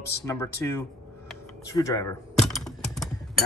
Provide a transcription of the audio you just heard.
Number 2 screwdriver.